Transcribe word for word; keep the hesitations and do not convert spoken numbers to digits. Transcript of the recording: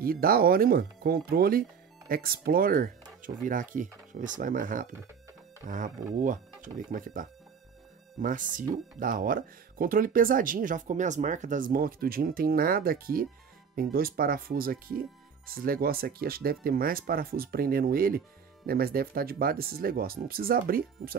E da hora, hein, mano? Controle Explorer. Deixa eu virar aqui. Deixa eu ver se vai mais rápido. Ah, boa. Deixa eu ver como é que tá. Macio, da hora. Controle pesadinho, já ficou minhas marcas das mãos aqui tudinho. Não tem nada aqui. Tem dois parafusos aqui. Esses negócios aqui, acho que deve ter mais parafuso prendendo ele, né? Mas deve estar debaixo desses negócios. Não precisa abrir, não precisa.